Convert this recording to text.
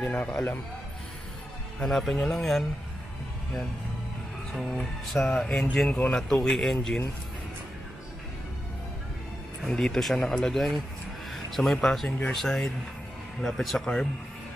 Hindi nakakaalam. Hanapin nyo lang yan. Yan. So, sa engine ko na 2E engine, andito siya nakalagay. Sa may passenger side, lapit sa carb.